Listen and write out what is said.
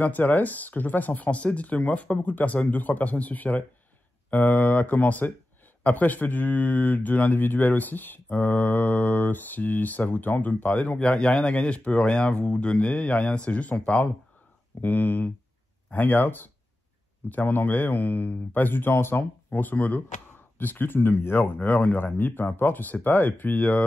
Intéresse que je le fasse en français, dites-le moi. Faut pas beaucoup de personnes, 2-3 personnes suffiraient à commencer. Après, je fais de l'individuel aussi, si ça vous tente de me parler. Donc, il n'y a rien à gagner, je peux rien vous donner, il n'y a rien, c'est juste on parle, on hang out, le terme en anglais, on passe du temps ensemble, grosso modo, on discute une demi-heure, une heure, une heure et demie, peu importe, je sais pas. Et puis,